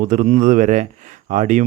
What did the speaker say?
മുതിർന്നത് വരെ ആടിയും.